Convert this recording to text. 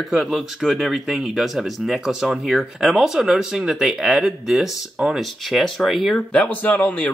Haircut looks good and everything. He does have his necklace on here. And I'm also noticing that they added this on his chest right here. That was not on the